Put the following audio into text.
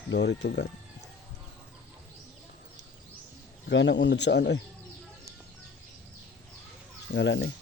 Glory to God. Ganang unod saan oy. Ngalan eh.